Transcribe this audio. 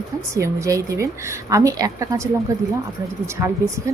খান সেই অনুযায়ী দেবেন। আমি একটা কাঁচা লঙ্কা দিলাম, আপনারা যদি ঝাল বেশি খান।